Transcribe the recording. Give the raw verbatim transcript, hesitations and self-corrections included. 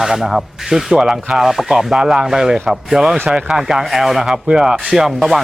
กันนะครับ ชุดจั่วหลังคาเราประกอบด้านล่างได้เลยครับ เดี๋ยวเราต้องใช้คานกลาง L นะครับ เพื่อเชื่อมระหว่าง